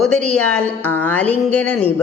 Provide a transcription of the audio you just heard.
സഹോദരിയാൽ ആലിംഗന.